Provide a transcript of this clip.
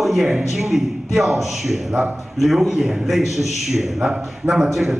眼睛里掉血了，流眼泪是血了，那么这个。